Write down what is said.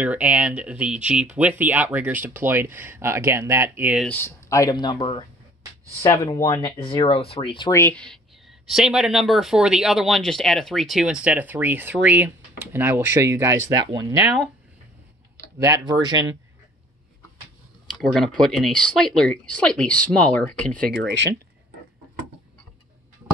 And the Jeep with the outriggers deployed. Again, that is item number 71033. Same item number for the other one, just add a 32 instead of 33. And I will show you guys that one now. That version we're going to put in a slightly smaller configuration.